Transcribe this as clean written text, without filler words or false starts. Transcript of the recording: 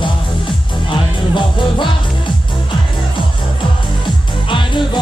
Eine Woche wach. Eine Woche.